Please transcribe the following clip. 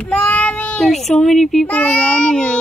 Mommy. There's so many people around here.